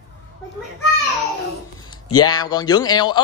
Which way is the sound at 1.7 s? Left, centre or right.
Centre.